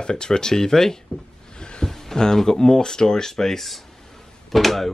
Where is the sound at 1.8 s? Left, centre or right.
Centre.